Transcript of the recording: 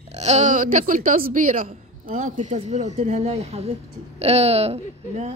آه، تاكل تصبيره. آه كنت اصبر، قلت لها لا يا حبيبتي. آه. لا.